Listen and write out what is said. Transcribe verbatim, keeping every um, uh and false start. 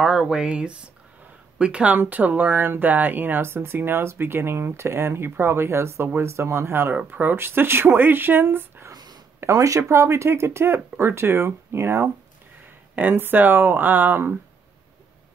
Our ways, we come to learn that, you know, since he knows beginning to end, he probably has the wisdom on how to approach situations. And we should probably take a tip or two, you know? And so, um,